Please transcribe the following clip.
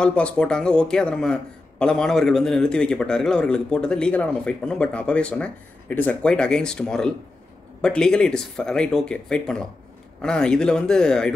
Hall pass போட்டாங்க, okay, அதை நம்ம பல மாணவர்கள் வந்து நிறுத்தி வைக்கப்பட்டார்கள். அவர்களுக்கு போட்டதை லீகலாக நம்ம ஃபைட் பண்ணோம். பட் நான் அப்போவே சொன்னேன், it is a quite against moral, but legally it is right, okay, fight பண்ணலாம். ஆனால் இதில் வந்து ஐ